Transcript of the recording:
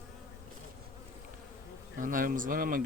Anarımız var ama.